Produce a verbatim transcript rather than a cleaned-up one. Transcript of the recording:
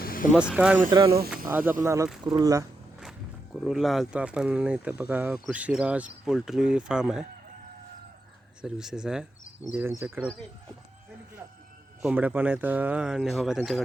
नमस्कार मित्रांनो, आज आपण आलो कुरुलला. कुरुलला आलतो आपण. इथं बघा, कृषीराज पोल्ट्री फार्म आहे, सर्व्हिसेस आहे. म्हणजे त्यांच्याकडं कोंबड्या पण आहेत आणि हो का त्यांच्याकडे.